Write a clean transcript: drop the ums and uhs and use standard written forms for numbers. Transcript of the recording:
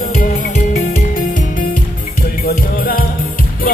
돌고 돌아.